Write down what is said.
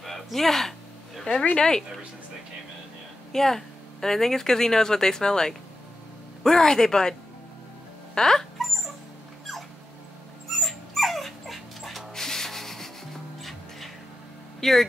Yeah, every night. Ever since they came in, yeah. Yeah, and I think it's because he knows what they smell like. Where are they, bud? Huh? You're a